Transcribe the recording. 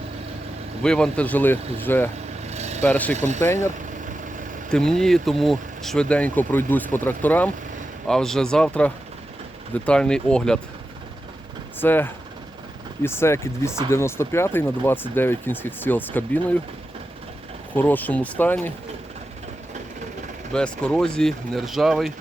Вивантажили вже перший контейнер. Темніє, тому швиденько пройдусь по тракторам, а вже завтра детальний огляд. Це Ісекі 295 на 29 кінських сил з кабіною. В хорошому стані, без корозії, не ржавий.